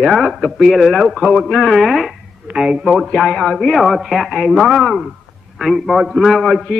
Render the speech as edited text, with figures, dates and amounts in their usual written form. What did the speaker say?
កពីឥឡូវខូចណាស់ ឯងបូតចៃឲ្យវាធាក់ឯងហ្មង អញបោចស្មៅឲ្យជី។